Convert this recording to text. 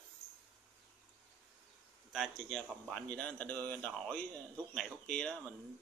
Người ta chỉ phòng bệnh gì đó, người ta đưa, người ta hỏi thuốc này thuốc kia đó, mình.